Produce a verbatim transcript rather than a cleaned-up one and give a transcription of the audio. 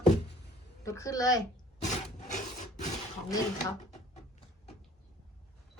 ลุกขึ้นเลย ของเล่นเขา